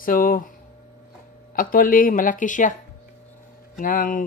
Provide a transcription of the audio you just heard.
So, actually, malaki siya ng